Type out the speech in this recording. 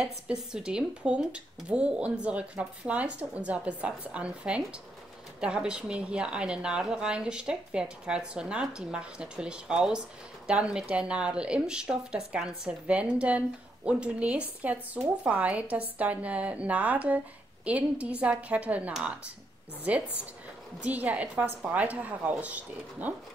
Jetzt bis zu dem Punkt, wo unsere Knopfleiste, unser Besatz anfängt. Da habe ich mir hier eine Nadel reingesteckt, vertikal zur Naht, die mache ich natürlich raus. Dann mit der Nadel im Stoff das Ganze wenden und du nähst jetzt so weit, dass deine Nadel in dieser Kettelnaht sitzt, die ja etwas breiter heraussteht, ne?